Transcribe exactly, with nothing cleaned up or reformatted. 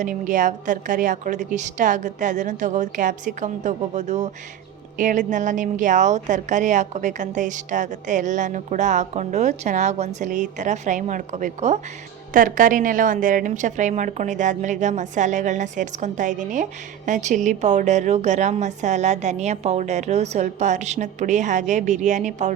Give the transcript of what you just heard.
ನಿಮಗೆ ಯಾವ ತರಕಾರಿ ಹಾಕ್ಕೊಳ್ಳೋದಕ್ಕೆ ಇಷ್ಟ ಆಗುತ್ತೆ ಅದನ್ನು ತೊಗೋಬೋದು. ಕ್ಯಾಪ್ಸಿಕಮ್ ತೊಗೋಬೋದು. ಹೇಳಿದ್ನಲ್ಲ, ನಿಮ್ಗೆ ಯಾವ ತರಕಾರಿ ಹಾಕ್ಕೋಬೇಕಂತ ಇಷ್ಟ ಆಗುತ್ತೆ ಎಲ್ಲನೂ ಕೂಡ ಹಾಕ್ಕೊಂಡು ಚೆನ್ನಾಗಿ ಒಂದ್ಸಲ ಈ ಥರ ಫ್ರೈ ಮಾಡ್ಕೋಬೇಕು. ತರಕಾರಿನೆಲ್ಲ ಒಂದೆರಡು ನಿಮಿಷ ಫ್ರೈ ಮಾಡ್ಕೊಂಡಿದ್ದಾದ್ಮೇಲೆ ಈಗ ಮಸಾಲೆಗಳನ್ನ ಸೇರಿಸ್ಕೊತಾ ಇದ್ದೀನಿ. ಚಿಲ್ಲಿ ಪೌಡರು, ಗರಂ ಮಸಾಲ, ಧನಿಯಾ ಪೌಡರು, ಸ್ವಲ್ಪ ಅರಿಶಿನದ ಪುಡಿ, ಹಾಗೆ ಬಿರಿಯಾನಿ ಪೌಡರ್.